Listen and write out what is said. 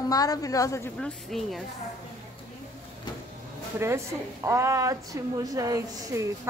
Maravilhosa de blusinhas. Preço ótimo, gente.